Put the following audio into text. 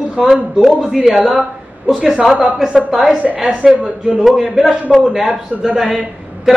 खान, दो वज़ीर आला, उसके साथ आपके 27 ऐसे जो लोग हैं, बिलाशुबा वो नैब ज़दा हैं।